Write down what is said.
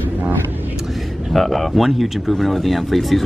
Wow. Uh-oh. One huge improvement over the Amfleets. These